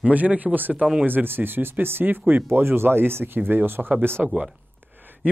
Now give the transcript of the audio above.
Imagina que você está num exercício específico e pode usar esse que veio à sua cabeça agora. E